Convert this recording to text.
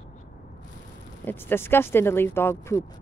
It's disgusting to leave dog poop.